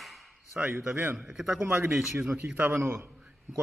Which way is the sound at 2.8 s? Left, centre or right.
Right.